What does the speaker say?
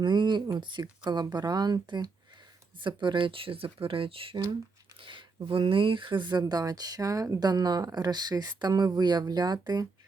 Вони, оці колаборанти, заперечую, заперечую. В них задача дана рашистами виявляти.